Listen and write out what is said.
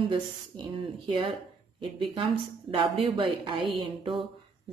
This in here, it becomes W by I into